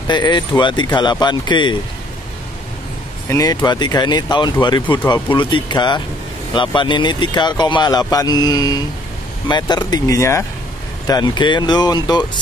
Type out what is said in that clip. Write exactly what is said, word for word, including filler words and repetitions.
T E dua tiga delapan G. Ini dua puluh tiga ini tahun dua ribu dua puluh tiga, delapan ini tiga koma delapan meter tingginya, dan G itu untuk.